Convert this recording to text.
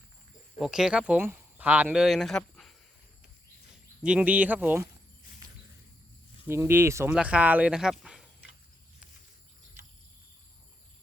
โอเคครับผมผ่านเลยนะครับ ยิงดีครับผม ยิงดีสมราคาเลยนะครับ